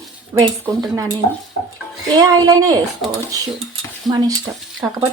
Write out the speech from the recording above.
వేసుకుంటున్నాను నేను. ఏ ఆయిల్ అయినా వేసుకోవచ్చు, మన ఇష్టం. కాకపోతే.